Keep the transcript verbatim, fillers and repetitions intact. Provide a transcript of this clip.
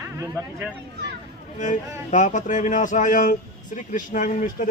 તાપત્રય વિનાશાય Shri Krishna.